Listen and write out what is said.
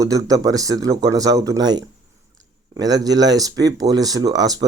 ఉద్రిక్త పరిస్థితులు కొనసాగుతున్నాయి. మెదక్ జిల్లా ఎస్పీ, పోలీసులు ఆసుపత్రి.